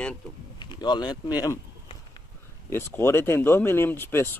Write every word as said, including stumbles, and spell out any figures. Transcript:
Violento mesmo. Esse couro aí tem dois milímetros de espessura.